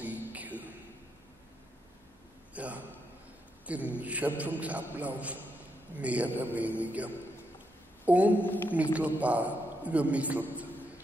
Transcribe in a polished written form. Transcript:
Ja, den Schöpfungsablauf mehr oder weniger unmittelbar übermittelt.